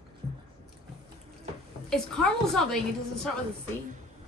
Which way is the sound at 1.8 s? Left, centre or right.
Centre.